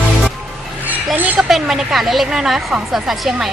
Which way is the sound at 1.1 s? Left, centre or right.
Right.